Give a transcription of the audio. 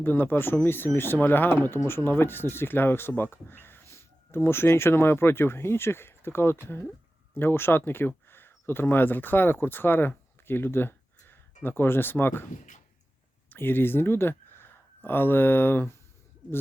На першому місці між всіма лягавими, тому що вона витіснить всіх лягавих собак. Тому що я нічого не маю проти інших, така от лягушатників, хто тримає дратхара, курцхари, такі люди на кожний смак і різні люди. Але